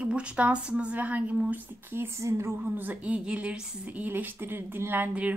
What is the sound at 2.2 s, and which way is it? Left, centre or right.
Speech, right.